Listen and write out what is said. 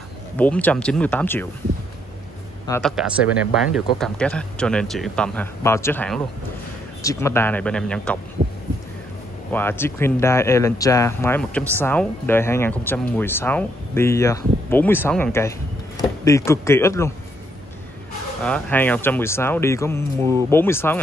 498 triệu. Tất cả xe bên em bán đều có cam kết hết, cho nên chị yên tâm ha, bao chết hãng luôn. Chiếc Mazda này bên em nhận cọc. Và chiếc Hyundai Elantra máy 1.6 đời 2016 đi 46.000 cây, đi cực kỳ ít luôn. Đó, 2016 đi có 46.000.